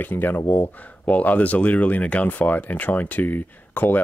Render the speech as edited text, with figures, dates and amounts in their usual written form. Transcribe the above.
Breaking down a wall, while others are literally in a gunfight and trying to call out.